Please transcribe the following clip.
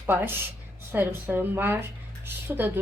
Baş sarımsağım var. Su da.